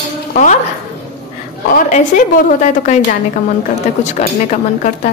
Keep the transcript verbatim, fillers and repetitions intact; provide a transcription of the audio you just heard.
और और ऐसे ही बोर होता है तो कहीं जाने का मन करता है, कुछ करने का मन करता है।